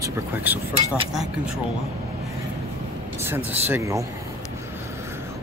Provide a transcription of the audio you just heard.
Super quick. So first off, that controller sends a signal.